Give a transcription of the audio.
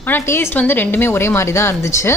ஆனால் டேஸ்ட் வந்து ரெண்டுமே ஒரே மாதிரி தான் இருந்துச்சு.